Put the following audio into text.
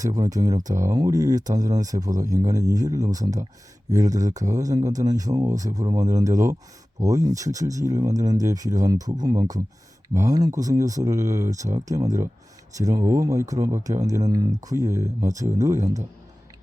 세포는 경이롭다. 아무리 단순한 세포도 인간의 이해를 넘어선다. 예를 들어 가장 간단한 효모세포를 만드는데도 보잉 777을 만드는 데 필요한 부품만큼 많은 구성 요소를 작게 만들어 지름 5마이크론밖에 안 되는 크기에 맞춰 넣어야 한다.